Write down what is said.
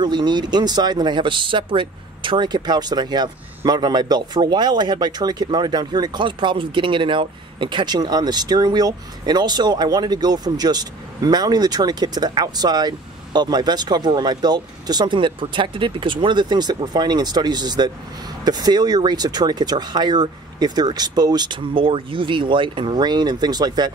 Need inside, and then I have a separate tourniquet pouch that I have mounted on my belt. For a while I had my tourniquet mounted down here, and it caused problems with getting in and out and catching on the steering wheel. And also I wanted to go from just mounting the tourniquet to the outside of my vest cover or my belt to something that protected it, because one of the things that we're finding in studies is that the failure rates of tourniquets are higher if they're exposed to more UV light and rain and things like that.